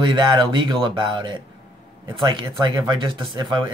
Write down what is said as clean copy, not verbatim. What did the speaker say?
That illegal about it. It's like if I just if I.